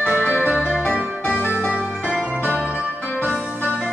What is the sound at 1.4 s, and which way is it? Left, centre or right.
Music, left.